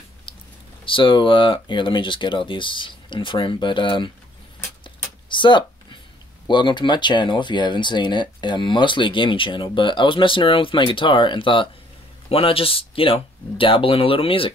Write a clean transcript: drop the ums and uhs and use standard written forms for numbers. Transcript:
So, here, let me just get all these in frame, but, sup? Welcome to my channel, if you haven't seen it. I'm mostly a gaming channel, but I was messing around with my guitar and thought, why not just, you know, dabble in a little music?